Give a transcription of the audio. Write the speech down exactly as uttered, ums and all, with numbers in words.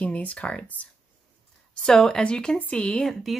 These cards. So as you can see, these